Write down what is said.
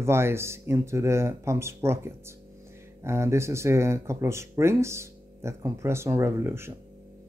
Device into the pump sprocket. And this is a couple of springs that compress on revolution.